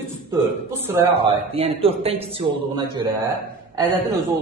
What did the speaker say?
3, 4. Bu sıraya aiddir. Yəni 4-dən kiçik olduğuna görə ədədin özü.